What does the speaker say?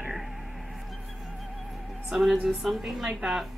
So I'm gonna do something like that.